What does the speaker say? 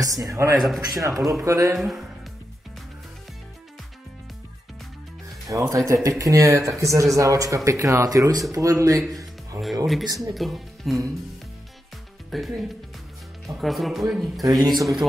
Jasně, ona je zapuštěná pod obkladem. Jo, tady to je pěkně, taky zařezávačka pěkná, ty rohy se povedly, ale jo, líbí se mi to. Pěkný. Akorát to dopojení. To je jediné, co bych to